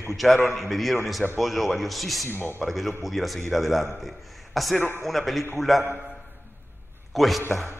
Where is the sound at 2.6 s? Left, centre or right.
Centre.